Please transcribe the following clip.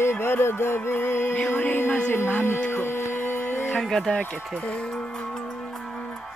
ვერდები. მეორე იმაზე მამითქო. თან გადააკეთე.